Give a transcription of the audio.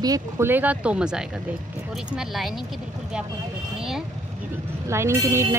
ये खुलेगा तो मज़ा आएगा देख के। और इसमें लाइनिंग की बिल्कुल भी आपको जरूरत नहीं है। ये देखिए लाइनिंग की नीड।